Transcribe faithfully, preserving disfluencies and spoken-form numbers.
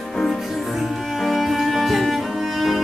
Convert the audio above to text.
Ou écrasé par un camion.